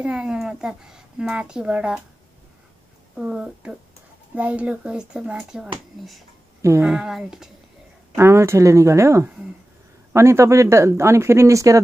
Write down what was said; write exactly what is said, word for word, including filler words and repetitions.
अनि म त माथिबाट ऊ दैलोको यस्तो माथिबाट निस्क्यो। ए। आमाले ठेलेर। आमाले ठेलेर निकाल्यो। अनि तपाईँले अनि फेरि निस्केर।